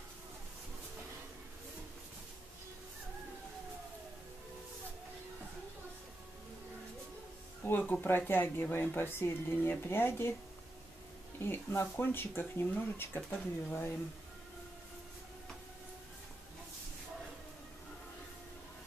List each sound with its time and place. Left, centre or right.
7.8 s speech: left
11.4 s speech: left